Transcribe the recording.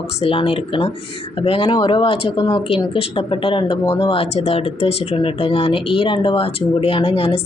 ബോക്സിലാണ് ഇരിക്കുന്നത്. അപ്പോൾ അങ്ങനെ ഓരോ വാച്ചൊക്കെ നോക്കി എനിക്ക് ഇഷ്ടപ്പെട്ട 2-3 വാച്ച് ഇതാ എടുത്ത് വെച്ചിട്ടുണ്ട് കേട്ടോ. ഞാൻ ഈ രണ്ട് വാച്ചും കൂടിയാണ് ഞാൻ.